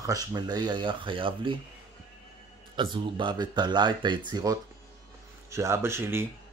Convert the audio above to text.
החשמלאי היה חייב לי, אז הוא בא ותלה את היצירות שאבא שלי.